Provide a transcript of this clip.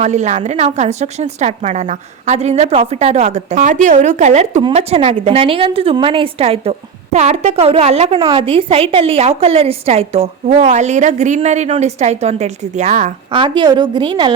ಇಲ್ಲ ಅಂದ್ರೆ ನಾವು ಕನ್ಸ್ಟ್ರಕ್ಷನ್ ಸ್ಟಾರ್ಟ್ ಮಾಡೋಣ, ಅದರಿಂದ ಪ್ರಾಫಿಟ್ ಆದ್ರೂ ಆಗುತ್ತೆ. ಆದಿ ಅವರು, ಕಲರ್ ತುಂಬಾ ಚೆನ್ನಾಗಿದೆ, ನನಗಂತೂ ತುಂಬಾನೇ ಇಷ್ಟ ಆಯ್ತು. ಸಾರ್ಥಕ್ ಅವರು, ಅಲ್ಲ ಕಣೋ ಆದಿ, ಸೈಟ್ ಅಲ್ಲಿ ಯಾವ ಕಲರ್ ಇಷ್ಟ ಆಯ್ತು? ಓ, ಅಲ್ಲಿರೋ ಗ್ರೀನರಿ ನೋಡಿ ಇಷ್ಟ ಆಯ್ತು ಅಂತ ಹೇಳ್ತಿದ್ಯಾ? ಆದಿ ಅವರು, ಗ್ರೀನ್ ಅಲ್ಲ.